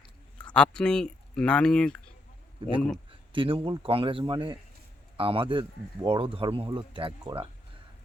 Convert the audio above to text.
আপনি না নিয়ে অন্য দেখুন, তৃণমূল কংগ্রেস মানে আমাদের বড় ধর্ম হলো ত্যাগ করা।